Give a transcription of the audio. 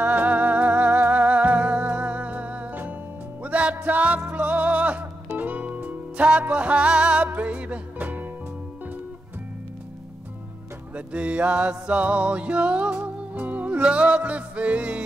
With that top floor type of high, baby. The day I saw your lovely face.